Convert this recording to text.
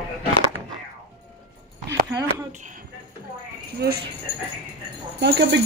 I don't have to just make a big.